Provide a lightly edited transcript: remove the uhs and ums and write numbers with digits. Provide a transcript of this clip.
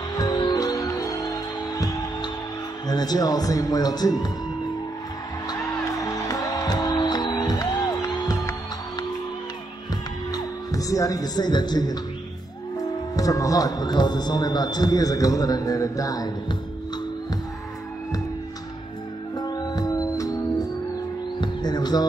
And that you all seem well too. You see, I need to say that to you from my heart because it's only about 2 years ago that I died. And it was all